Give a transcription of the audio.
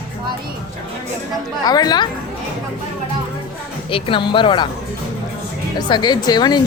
आवडला? एक नंबर वडा. तर सगळे जेवण.